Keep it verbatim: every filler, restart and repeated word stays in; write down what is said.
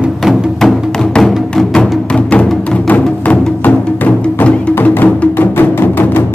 (no speech)